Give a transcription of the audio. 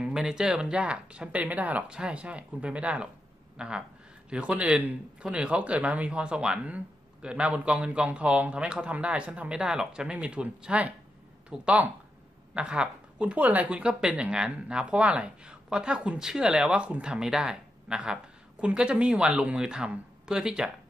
Manager มันยาก ฉันเป็นไม่ได้หรอก ใช่ใช่คุณเป็นไม่ได้หรอกนะครับ หรือคนอื่นเขาเกิดมามีพรสวรรค์ เกิดมาบนกองเงินกองทองทำให้เขาทำได้ ฉันทำไม่ได้หรอก ฉันไม่มีทุน ใช่ ถูกต้องนะครับ คุณพูดอะไรคุณก็เป็นอย่างนั้นนะครับ เพราะว่าอะไร เพราะถ้าคุณเชื่อแล้วว่าคุณทำไม่ได้นะครับ คุณก็จะไม่มีวันลงมือทำเพื่อที่จะ